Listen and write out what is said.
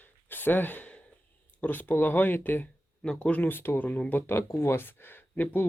Все розполагаєте на кожну сторону, бо так у вас не вийде.